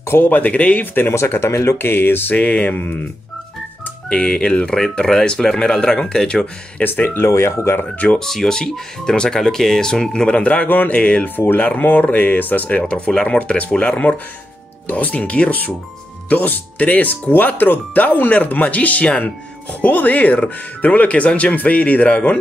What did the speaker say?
Call by the Grave. Tenemos acá también lo que es el Red Eyes Flare Metal Dragon, que de hecho este lo voy a jugar yo sí o sí. Tenemos acá lo que es un Numeron Dragon, el Full Armor, este es otro Full Armor, tres Full Armor, dos Dingirsu, 2, 3, 4 Downerd Magician. Joder. Tenemos lo que es Ancient Fairy Dragon.